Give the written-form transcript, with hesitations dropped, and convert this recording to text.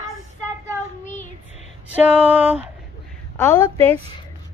So all of this.